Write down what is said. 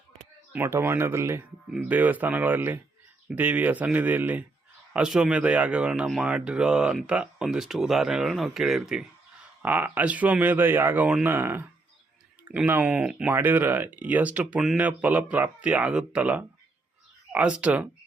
ಮಠಮಾನ್ಯದಲ್ಲಿ, ದೇವಸ್ಥಾನಗಳಲ್ಲಿ, ದೇವಿಯ ಸನ್ನಿಧಿಯಲ್ಲಿ ಅಶ್ವಮೇಧ ಯಾಗಗಳನ್ನ ಮಾಡಿರೋ ಅಂಥ ಒಂದಿಷ್ಟು ಉದಾಹರಣೆಗಳನ್ನ ನಾವು ಕೇಳಿರ್ತೀವಿ. ಆ ಅಶ್ವಮೇಧ ಯಾಗವನ್ನು ನಾವು ಮಾಡಿದ್ರೆ ಎಷ್ಟು ಪುಣ್ಯ ಫಲ ಪ್ರಾಪ್ತಿ ಆಗುತ್ತಲ್ಲ, ಅಷ್ಟು.